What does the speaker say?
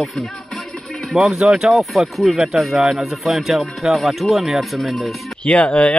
Morgen sollte auch voll cool Wetter sein, also von den Temperaturen her zumindest. Hier,